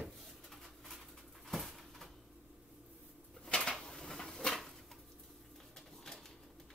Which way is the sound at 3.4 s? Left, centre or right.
Centre.